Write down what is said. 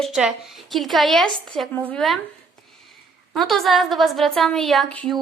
Jeszcze kilka jest, jak mówiłem. No to zaraz do Was wracamy, jak już.